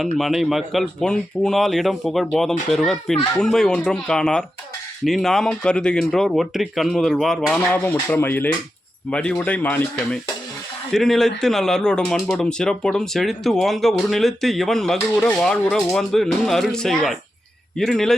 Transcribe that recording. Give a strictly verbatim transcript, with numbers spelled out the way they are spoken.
மனை மக்கள் பொன் பூணால் இடம் புகழ் போதம் பெறுவர் பின் புன்மை ஒன்றும் காணார். நின் நாமம் கருதுகின்றோர் ஒற்றிக் கண்முதல்வார் வானாப முற்ற மயிலே வடிவுடை மாணிக்கமே. திருநிலைத்து நல் அருளொடும் அன்பொடும் சிறப்பொடும் செழித்து ஓங்க உருநிலைத்து இவன் மகிழ்வுற வாழ்வுற உவந்து நின் அருள் செய்வாய். இருநிலை.